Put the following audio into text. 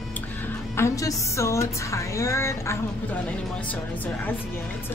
I'm just so tired. I haven't put on any moisturizer as yet.